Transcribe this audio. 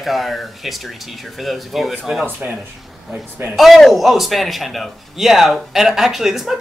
Our history teacher, for those of you at home. No, Spanish. Like Spanish. Oh, Spanish Hendo. Yeah, and actually, this might